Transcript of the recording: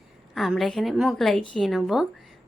আমরা এখানে মোগলাই খেয়ে নেবো।